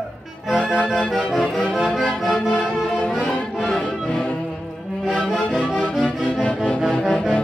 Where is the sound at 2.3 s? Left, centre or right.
Left.